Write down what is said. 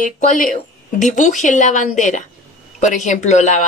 Dibujen la bandera. Por ejemplo, la